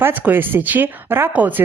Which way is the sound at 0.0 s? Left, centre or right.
Right.